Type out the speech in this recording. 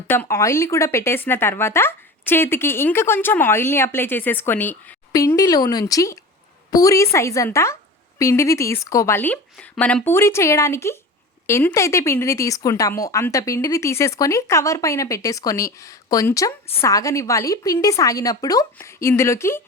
మొత్తం ఆయిల్ని కూడా పెట్టేసిన తర్వాత చేతికి ఇంకా కొంచెం ఆయిల్ని అప్లై చేసేసుకొని పిండిలో నుంచి పూరీ సైజ్ అంతా పిండిని తీసుకోవాలి. మనం పూరి చేయడానికి ఎంతైతే పిండిని తీసుకుంటామో అంత పిండిని తీసేసుకొని కవర్ పైన పెట్టేసుకొని కొంచెం సాగనివ్వాలి. పిండి సాగినప్పుడు ఇందులోకి